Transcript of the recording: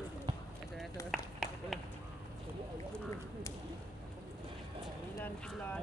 9-11.